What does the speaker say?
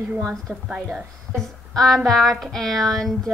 Who wants to fight us. I'm back, and